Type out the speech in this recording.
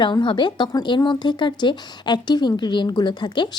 Brown হবে তখন এর মধ্যেকার যে অ্যাক্টিভ ইনগ্রিডিয়েন্টগুলো থাকে।